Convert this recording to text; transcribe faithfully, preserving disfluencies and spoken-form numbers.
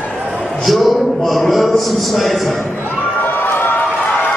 Joe Manuel Sustaita.